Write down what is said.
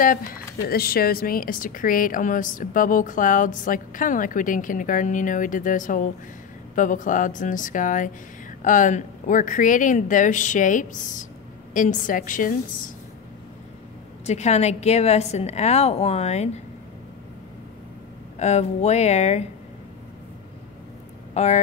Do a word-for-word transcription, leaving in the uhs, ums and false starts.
Step that this shows me is to create almost bubble clouds, like kind of like we did in kindergarten. You know, we did those whole bubble clouds in the sky. Um, we're creating those shapes in sections to kind of give us an outline of where our